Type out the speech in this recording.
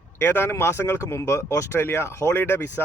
ഏതാനും മാസങ്ങൾക്ക് മുമ്പ് Australia holiday visa